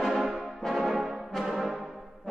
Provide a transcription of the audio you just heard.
(no speech)